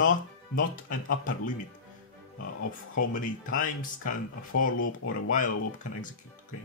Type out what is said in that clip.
Not an upper limit of how many times can a for loop or a while loop can execute. Okay.